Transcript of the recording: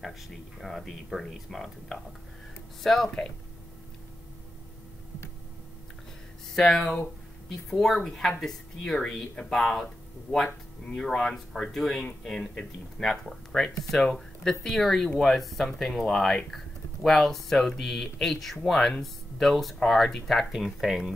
Actually, the Bernese Mountain Dog. So, okay. So before we had this theory about what neurons are doing in a deep network, right? So the theory was something like, well, so the H1s, those are detecting things.